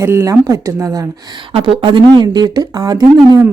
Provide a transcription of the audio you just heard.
എല്ലാം പറ്റുന്നതാണ്. അപ്പോൾ അതിനു വേണ്ടിയിട്ട് ആദ്യം തന്നെ